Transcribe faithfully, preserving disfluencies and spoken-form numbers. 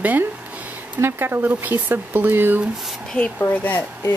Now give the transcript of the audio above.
And I've got a little piece of blue paper that